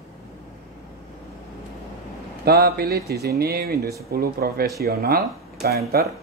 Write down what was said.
Kita pilih di sini Windows 10 Profesional, kita enter.